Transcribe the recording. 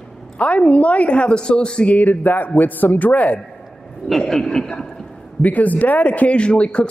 I might have associated that with some dread. Because Dad occasionally cooked